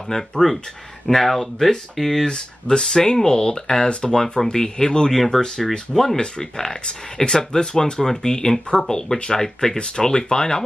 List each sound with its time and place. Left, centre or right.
0.1 s speech: left
1.0 s speech: centre
2.2 s speech: left
5.3 s speech: centre
6.1 s speech: left